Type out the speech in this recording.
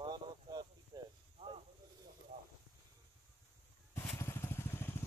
हाँ नमस्कार, ठीक है।